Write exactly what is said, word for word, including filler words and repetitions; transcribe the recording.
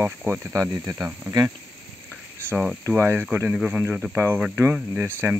Of cot theta d theta. Okay, so two i is equal to integral from zero to pi over two, this same.